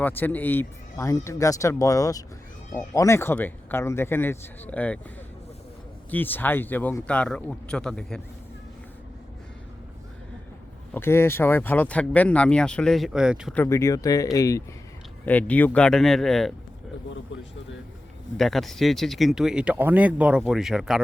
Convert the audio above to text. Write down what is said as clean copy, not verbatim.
পাচ্ছেন এই পাইন গাছটার বয়স অনেক হবে, কারণ দেখেন কি সাইজ এবং তার উচ্চতা দেখেন। ওকে, সবাই ভালো থাকবেন। আমি আসলে ছোট ভিডিওতে এই ডিউক গার্ডেনের দেখাতে চেয়েছি, কিন্তু এটা অনেক বড় পরিসর, কারণ।